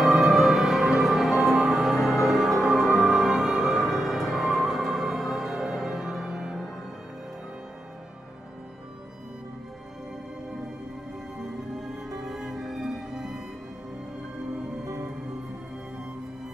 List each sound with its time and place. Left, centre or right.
0.0 s music: centre
12.3 s music: centre